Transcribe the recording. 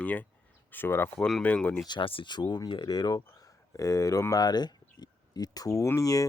Ushobora kubona umengo ni icatsi cumye. Rero romarin itumye.